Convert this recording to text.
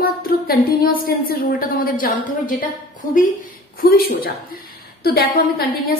মাত্র কন্টিনিউয়াস টেন্সের রুলটা তোমাদের জানতে হবে, যেটা খুবই খুবই সোজা। তো দেখো, আমি কন্টিনিউয়াস